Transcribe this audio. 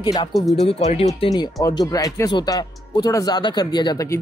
लेकिन आपको वीडियो की क्वालिटी उतनी नहीं और जो ब्राइटनेस होता है वो थोड़ा ज़्यादा कर दिया जाता है कि।